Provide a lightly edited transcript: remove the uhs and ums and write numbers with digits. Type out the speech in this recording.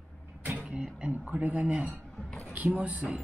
Okay, and これがね、肝水。